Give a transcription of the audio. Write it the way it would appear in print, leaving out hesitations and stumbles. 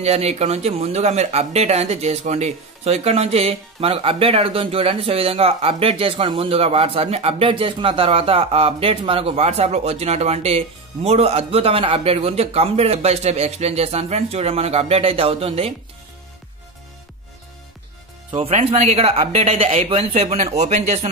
ఇక్కడ నుంచి ముందుగా మీరు అప్డేట్ అనేది చేసుకోండి. సో ఇక్కడ నుంచి మనకు అప్డేట్ అడుగుతుంది చూడండి. సో ఈ విధంగా అప్డేట్ చేసుకోండి. ముందుగా వాట్సాప్ ని అప్డేట్ చేసుకున్న తర్వాత ఆ అప్డేట్స్ మనకు వాట్సాప్ లో వచ్చినటువంటి మూడు అద్భుతమైన అప్డేట్ గురించి complete step by step explain చేస్తాను ఫ్రెండ్స్. చూడండి, మనకు అప్డేట్ అయితే అవుతుంది. సో ఫ్రెండ్స్, మనకి ఇక్కడ అప్డేట్ అయితే అయిపోయింది. సో ఇప్పుడు నేను ఓపెన్ చేస్తున్నా.